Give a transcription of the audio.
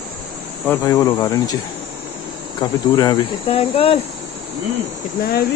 और भाई वो लोग आ रहे हैं नीचे, काफ़ी दूर हैं अभी। कितना है अंकल? कितना है अभी?